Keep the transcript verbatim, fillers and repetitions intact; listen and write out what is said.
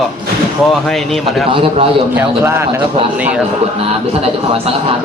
หลวงพ่อให้นี่มานะครับ ขอให้เรียบร้อยโยม แคล้วคลาดนะครับผมนี่ครับผม กรวดน้ำหรือท่านใดจะถวายสังฆทาน